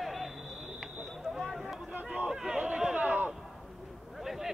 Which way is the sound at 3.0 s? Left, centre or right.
Right.